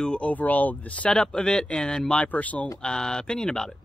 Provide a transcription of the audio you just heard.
Overall the setup of it and then my personal opinion about it.